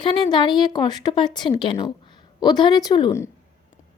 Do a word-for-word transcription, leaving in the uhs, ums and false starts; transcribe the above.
এখানে দাঁড়িয়ে কষ্ট পাচ্ছেন কেন? ওধারে চলুন।